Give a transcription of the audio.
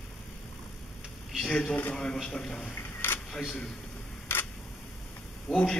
犠牲となられました皆様に対する大きな。